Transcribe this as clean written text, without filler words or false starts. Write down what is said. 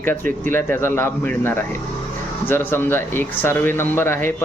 एकाच व्यक्तीला त्याचा लाभ मिळणार आहे. जर समजा एक सर्वे नंबर आहे.